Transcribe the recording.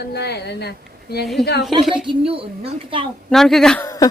ได้แล้วนะยังคือเก่า เคยกินอยู่นอนคือเก่า นอนคือเก่า